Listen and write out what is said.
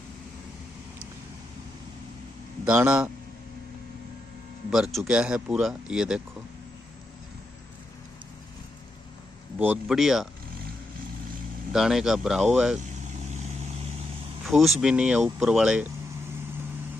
दाना भर चुका है पूरा, ये देखो बहुत बढ़िया दाने का भराव है, फूस भी नहीं है ऊपर वाले।